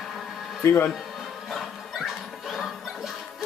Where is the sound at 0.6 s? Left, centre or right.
Left.